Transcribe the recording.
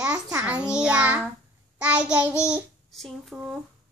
上呀，带给你幸福。